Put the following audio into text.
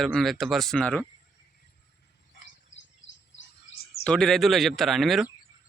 వ్యక్తపరుస్తున్నారు. తోటి రైతులకు చెప్తారా అండి మీరు?